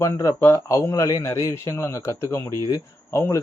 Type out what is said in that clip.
பண்ணுறப்ப அவங்களாலேயே நிறைய விஷயங்கள் அங்கே கற்றுக்க முடியுது. அவங்களுக்கு.